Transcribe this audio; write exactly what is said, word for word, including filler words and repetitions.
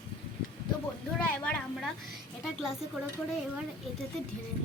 তো বন্ধুরা, এবার আমরা এটা গ্লাসে করে করে এবার এটাতে ঢেলে।